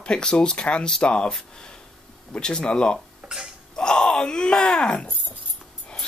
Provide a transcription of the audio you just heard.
Pixels can starve, which isn't a lot. Oh man!